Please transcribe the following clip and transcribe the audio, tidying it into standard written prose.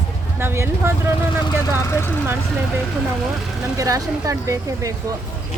ನಾವು ಎಲ್ಲಿ ಹೋದ್ರೂ ನಮಗೆ ಅದು ಆಪ್ರೇಷನ್ ಮಾಡಿಸ್ಲೇಬೇಕು ನಾವು. ನಮಗೆ ರೇಷನ್ ಕಾರ್ಡ್ ಬೇಕೇ ಬೇಕು.